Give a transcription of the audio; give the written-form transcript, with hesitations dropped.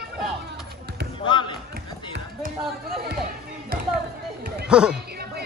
Vale. Mentira.